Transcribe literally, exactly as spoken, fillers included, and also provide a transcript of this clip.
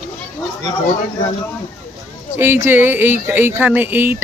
এই যে এই এইখানে এই।